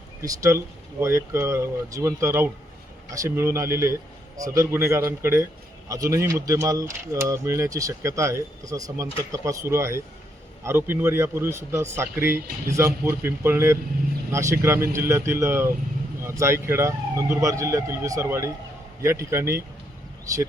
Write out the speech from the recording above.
Pistol व एक जिवंत राऊंड असे मिळून आलेले आहे. सदर गुन्हेगारांकडे अजूनही मुद्देमाल मिळण्याची शक्यता आहे. तसा समांतर तपास सुरू आहे. आरोपींवर यापूर्वीसुद्धा साक्री, निजामपूर, पिंपळनेर, नाशिक ग्रामीण जिल्ह्यातील जायखेडा, नंदुरबार जिल्ह्यातील विसरवाडी या ठिकाणी.